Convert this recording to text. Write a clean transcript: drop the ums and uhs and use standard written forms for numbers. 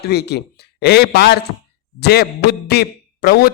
સાત્વિકી. હે પાર્થ, જે બુદ્ધિ પ્રવૃત્તિ.